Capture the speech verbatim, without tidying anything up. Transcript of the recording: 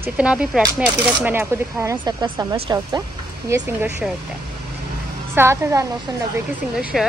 जितना भी प्रोडक्ट में अभी तक मैंने आपको दिखाया ना, सबका समर स्टफ है। ये सिंगल शर्ट है, सात हज़ार नौ सौ नब्बे की सिंगल शर्ट।